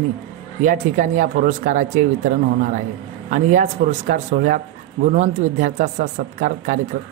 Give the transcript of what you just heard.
या ठिकाणी या पुरस्काराचे वितरण होणार आहे आणि याच पुरस्कार सोहळ्यात गुणवंत विद्यार्थ्यांचा सत्कार कार्यक्रम.